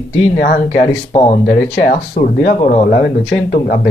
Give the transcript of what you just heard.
Neanche a rispondere, cioè assurdi, la Corolla avendo 100, vabbè.